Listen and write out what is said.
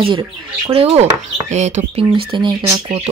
汁。これを、トッピングしてね、いただこうと。